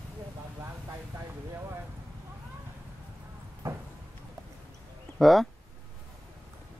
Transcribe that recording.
Hả?